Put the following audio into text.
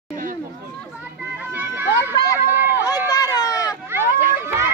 Poď, Baro! Poď, Baro!